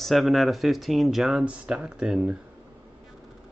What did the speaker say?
7 out of 15, John Stockton.